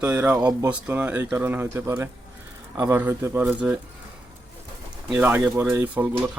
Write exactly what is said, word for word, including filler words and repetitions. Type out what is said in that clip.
এরা অভ্যস্ত না, এই কারণে হইতে পারে। আবার হইতে পারে যে এরা আগে পরে এই ফলগুলো।